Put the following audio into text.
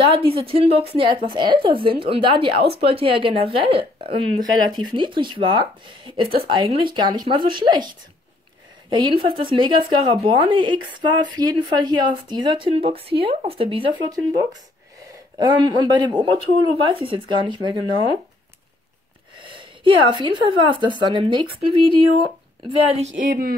Da diese Tinboxen ja etwas älter sind und da die Ausbeute ja generell relativ niedrig war, ist das eigentlich gar nicht mal so schlecht. Ja, jedenfalls das Mega Skaraborn EX war auf jeden Fall hier aus dieser Tinbox hier, aus der Bisaflor Tinbox. Und bei dem Obertolo weiß ich es jetzt gar nicht mehr genau. Ja, auf jeden Fall war es das dann. Im nächsten Video werde ich eben